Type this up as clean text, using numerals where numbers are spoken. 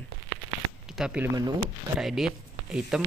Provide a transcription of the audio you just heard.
Kita pilih menu, ke arah edit, item.